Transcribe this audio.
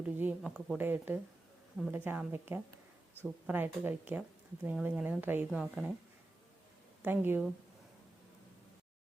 രുചിയും ഒക്കെ കൂടെ ആയിട്ട് നമ്മുടെ ചാമ്പയ്ക്ക സൂപ്പറായിട്ട് കഴിക്കാം. അപ്പോൾ നിങ്ങളിങ്ങനെ ഒന്ന് ട്രൈ ചെയ്ത് നോക്കണേ. Thank you.